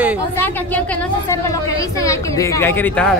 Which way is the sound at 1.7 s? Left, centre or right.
Centre.